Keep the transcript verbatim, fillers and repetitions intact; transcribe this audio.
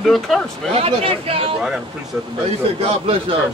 The curse, man. God bless you. Hey, bro, I got a precept to He said, God bless y'all.